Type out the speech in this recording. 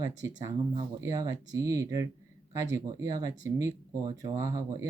같이 장엄하고 이와 같이 지위를 가지고 이와 같이 믿고 좋아하고.